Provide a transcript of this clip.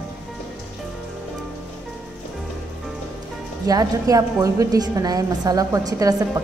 याद रखिए, आप कोई भी डिश बनाएं, मसाला को अच्छी तरह से।